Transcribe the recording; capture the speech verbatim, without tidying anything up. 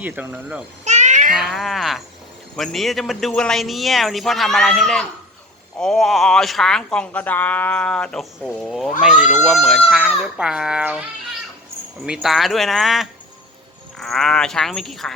อยู่ตรงนั้นลูกค่ะ วันนี้จะมาดูอะไรเนี่ย วันนี้พ่อทำอะไรให้เล่น อ๋อช้างกองกระดาษ โอ้โห ไม่รู้ว่าเหมือนช้างหรือเปล่า มีตาด้วยนะ อ่า ช้างมีกี่ขา